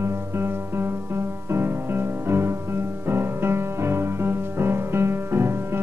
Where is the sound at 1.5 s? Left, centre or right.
Right.